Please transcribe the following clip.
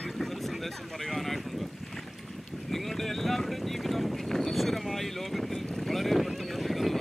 ഒരു സന്ദേശം പറയുവാനായിട്ടുണ്ട്. നിങ്ങളുടെ എല്ലാവരുടെയും ജീവിതം നശ്വരമായി ലോകത്തിൽ വളരെ പെട്ടെന്ന് തീരുന്നതാണ്.